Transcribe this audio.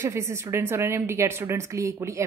FSc students और NMD cat students के लिए इक्वली।